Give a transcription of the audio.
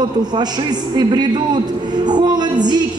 Фашисты бредут, холод дикий.